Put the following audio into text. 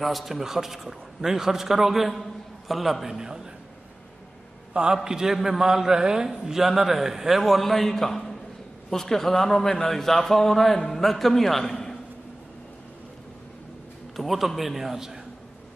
रास्ते में खर्च करो, नहीं खर्च करोगे अल्लाह बेनियाज है। आपकी जेब में माल रहे या न रहे, है वो अल्लाह ही का, उसके ख़जानों में न इजाफा हो रहा है न कमी आ रही है, तो वो तो बेनियाज है।